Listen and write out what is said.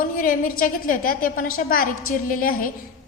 2 हिरव्या मिरच्या घेतल्या होत्या, ते पण अशा बारीक चिरलेल्या आहे.